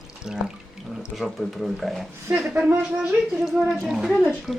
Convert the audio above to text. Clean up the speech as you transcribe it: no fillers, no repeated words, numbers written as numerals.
Так, жопою привикає. Все, тепер можеш ложити, розворачуємо пленочку.